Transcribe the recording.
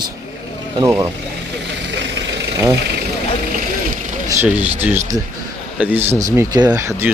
N uɣrum. Ha? Ca yus-d ad izzenz mika, ḥedd.